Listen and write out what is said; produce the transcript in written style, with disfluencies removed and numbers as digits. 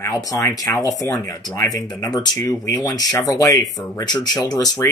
Alpine, California, driving the number 2 Whelen Chevrolet for Richard Childress.